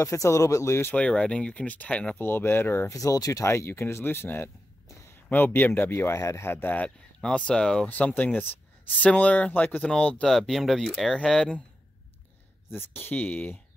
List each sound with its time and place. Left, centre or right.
0.0 s speech: left
0.9 s speech: left
2.1 s speech: left
2.9 s speech: left
5.9 s speech: left
7.2 s speech: centre
8.2 s speech: left
9.8 s speech: centre
10.2 s speech: centre
11.1 s speech: centre
12.7 s speech: left
13.1 s speech: left